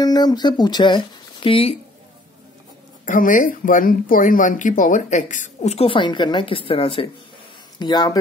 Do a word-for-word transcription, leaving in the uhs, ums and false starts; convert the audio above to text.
ने हमसे पूछा है कि हमें one point one की पावर x उसको फाइंड करना है किस तरह से। यहाँ पे।